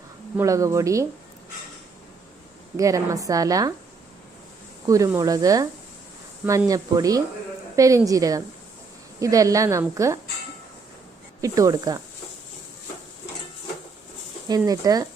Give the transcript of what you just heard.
മുളക് പൊടി, ഗരം മസാല, കുരുമുളക്, മഞ്ഞൾപ്പൊടി, പെരിഞ്ജീരകം ഇതെല്ലാം നമുക്ക് ഇട്ട് കൊടുക്കാം. എന്നിട്ട്